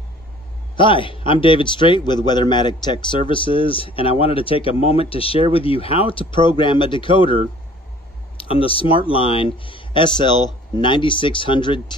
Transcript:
Hi, I'm David Strait with Weathermatic Tech Services, and I wanted to take a moment to share with you how to program a decoder on the Smartline SL9600T.